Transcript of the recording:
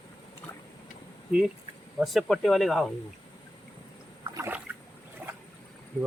की असे पट्टेवाले गाव आहे.